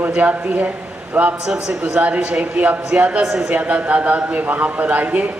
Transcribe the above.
हो जाती है। तो आप सबसे गुजारिश है कि आप ज़्यादा से ज़्यादा तादाद में वहाँ पर आइए।